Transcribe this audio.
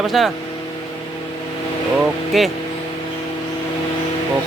Labas na. Okay.